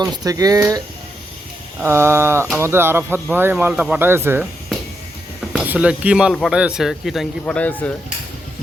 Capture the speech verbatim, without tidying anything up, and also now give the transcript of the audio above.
থেকে আমাদের আরাফাত ভাই মালটা পাঠাইছে। আসলে কি মাল পাঠাইছে, কি ট্যাঙ্কি পাঠাইছে।